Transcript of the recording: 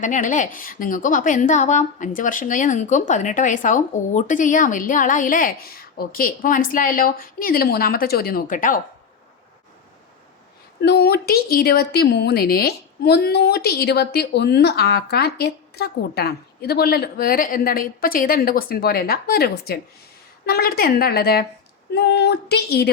തന്നെയാണ് അല്ലേ? നിങ്ങൾക്കും അപ്പോൾ എന്താവാം? 5 വർഷം കഴിഞ്ഞാൽ നിങ്ങൾക്കും 18 വയസ്സാവും, വോട്ട് ചെയ്യാം, വലിയ ആളായില്ലേ? ഓക്കെ, അപ്പോൾ മനസ്സിലായല്ലോ. ഇനി ഇതിൽ മൂന്നാമത്തെ ചോദ്യം നോക്കട്ടോ. 123-നെ 321 ആക്കാൻ എത്ര കൂട്ടണം? ഇതുപോലെ വേറെ എന്താണ്, ഇപ്പം ചെയ്ത രണ്ട് ക്വസ്റ്റ്യൻ പോലെയല്ല, വേറെ ക്വസ്റ്റ്യൻ. നമ്മളടുത്ത് എന്താ ഉള്ളത്? നൂറ്റി